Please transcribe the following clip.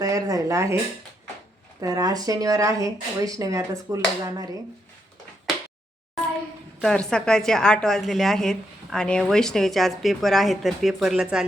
तयार झालेला आहे. तर आज शनिवार आहे, वैष्णवी आता स्कूलला जाणार आहे. तर सकाळचे 8 वाजलेले आहेत आणि वैष्णवीचे आज पेपर आहे, तर पेपरला चालले.